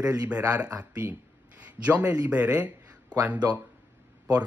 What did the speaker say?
Liberar a ti. Yo me liberé cuando por